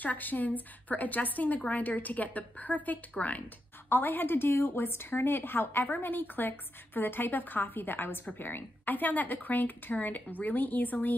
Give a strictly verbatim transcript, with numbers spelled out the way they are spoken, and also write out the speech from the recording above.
Instructions for adjusting the grinder to get the perfect grind. All I had to do was turn it however many clicks for the type of coffee that I was preparing. I found that the crank turned really easily.